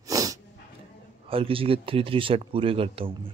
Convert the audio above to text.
हर किसी के 3-3 सेट पूरे करता हूँ मैं।